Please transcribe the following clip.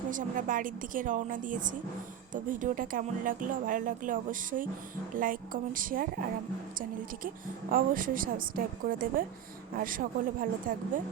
আমরা বাড়ির দিকে রওনা দিয়েছি। তো ভিডিওটা কেমন লাগলো? ভালো লাগলে অবশ্যই like, comment, share আর চ্যানেলটিকে অবশ্যই সাবস্ক্রাইব করে দেবে। আর সকলে ভালো থাকবে।